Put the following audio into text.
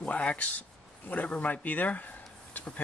Wax, whatever might be there, to prepare.